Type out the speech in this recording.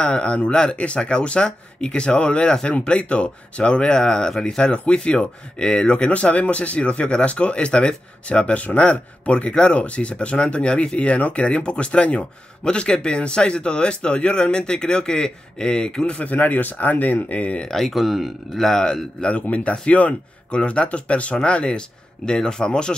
A anular esa causa y que se va a volver a hacer un pleito, se va a volver a realizar el juicio. Lo que no sabemos es si Rocío Carrasco esta vez se va a personar, porque claro, si se persona Antonio David y ella no, quedaría un poco extraño. ¿Vosotros qué pensáis de todo esto? Yo realmente creo que unos funcionarios anden ahí con la documentación, con los datos personales de los famosos.